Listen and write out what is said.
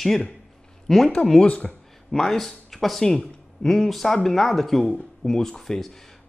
Muita música, mas, tipo assim, não sabe nada que o músico fez.